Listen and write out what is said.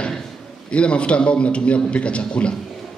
Ile mafuta ambayo mnatumia kupika chakula.